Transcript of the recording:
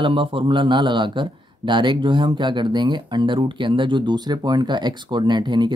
लंबा फॉर्मूला ना लगाकर डायरेक्ट जो है हम क्या कर देंगे, अंडर रूट के अंदर जो दूसरे पॉइंट का एक्स कोऑर्डिनेट है यानी कि।